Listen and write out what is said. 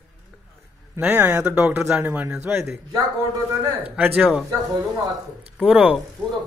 नहीं आया तो डॉक्टर जाने माने भाई देख। क्या कोट होता है ना? अच्छा। क्या खोलूंगा आज तो। पूरो। पूरो।